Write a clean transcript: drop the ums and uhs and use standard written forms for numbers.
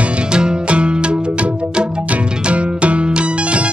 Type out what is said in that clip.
(no speech)